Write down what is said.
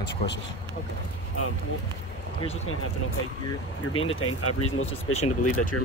Answer questions. Okay. Well, here's what's going to happen, okay? You're being detained. I have reasonable suspicion to believe that you're in